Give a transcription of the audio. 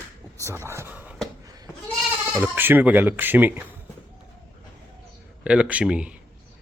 चला, लक्ष्मी बघा, लक्ष्मी, ए लक्ष्मी.